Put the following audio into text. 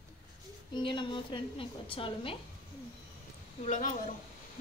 இங்கே நம்ம front neck வச்சாலுமே இவ்வளோ தான் வரும்.